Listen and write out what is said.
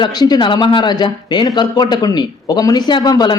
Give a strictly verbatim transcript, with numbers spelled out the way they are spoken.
రక్షించు నలమహారాజా, నేను కర్కోటకుణ్ణి. ఒక మునిశాపం వలన.